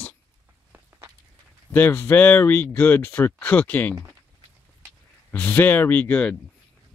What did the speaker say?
They're very good for cooking. Very good.